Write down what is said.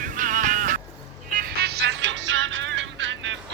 Sen yoksan ölümden ne.